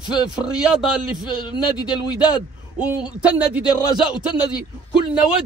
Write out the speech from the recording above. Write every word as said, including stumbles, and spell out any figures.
في, في الرياضة اللي في النادي ديال الوداد وحتى النادي ديال الرجاء وحتى النادي كل النوادي.